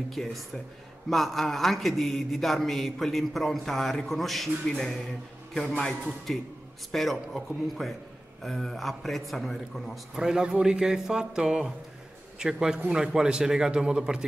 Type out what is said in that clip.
Richieste, ma anche di darmi quell'impronta riconoscibile che ormai tutti, spero, o comunque apprezzano e riconoscono. Fra i lavori che hai fatto c'è qualcuno al quale sei legato in modo particolare?